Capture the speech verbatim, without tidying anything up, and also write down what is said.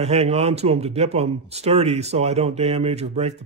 I hang on to them to dip them sturdy so I don't damage or break the